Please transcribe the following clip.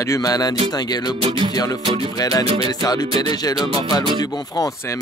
Du malin distinguer le beau du fier, le faux du vrai, la nouvelle star du PDG, le morphalo du bon français.